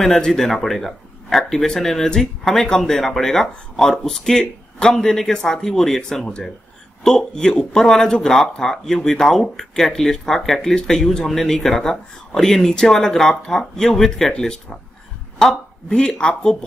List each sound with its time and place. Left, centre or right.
0.0 s speech: centre